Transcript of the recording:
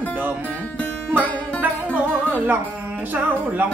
Đồm măng đắng no lòng sao lòng.